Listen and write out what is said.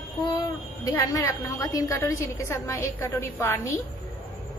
आपको ध्यान में रखना होगा 3 कटोरी चीनी के साथ में 1 कटोरी पानी।